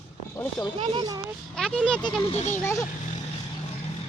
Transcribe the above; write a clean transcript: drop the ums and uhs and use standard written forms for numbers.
অনেক টমেটো। না না না, আগে নিয়ে আমি দিতে।